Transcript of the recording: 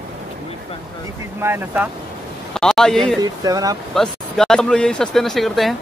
This is my नशा। हाँ यही 7 up। बस गाइस हम लोग यही सस्ते नशे करते हैं।